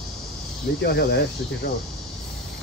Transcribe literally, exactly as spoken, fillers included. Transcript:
没掉下来，实际上。